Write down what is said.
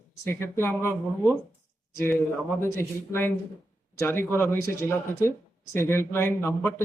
সেক্ষেত্রে আমরা বলবো যে আমাদের যে হেল্পলাইন জারি করা হয়েছে জেলা থেকে, সেই হেল্পলাইন নাম্বারটা।